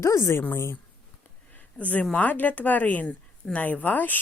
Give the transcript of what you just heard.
До зими. Зима для тварин найважча.